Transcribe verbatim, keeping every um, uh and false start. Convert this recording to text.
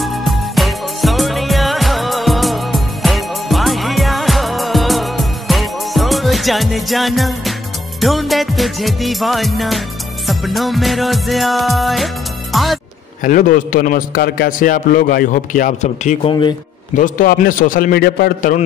जाने जाना ढूंढे तुझे दीवाना, सपनों में रोज आए। आज हेलो दोस्तों, नमस्कार। कैसे आप लोग? I hope कि आप सब ठीक होंगे। दोस्तों, आपने सोशल मीडिया पर तरुण।